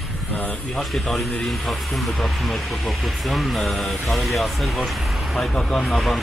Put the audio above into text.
Իհարկե տարիների ընթացքում նկատվում է փոփոխություն, կարելի ասել, որ հայկական։